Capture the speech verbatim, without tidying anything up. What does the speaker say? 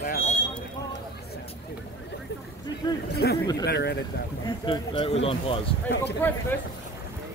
You better edit that one. That was on pause. Hey, go breakfast.